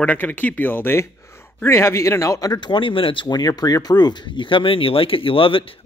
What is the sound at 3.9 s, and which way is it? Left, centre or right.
Speech, left.